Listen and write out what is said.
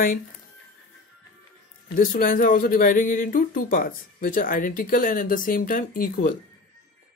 These two lines are also dividing it into two parts which are identical and at the same time equal.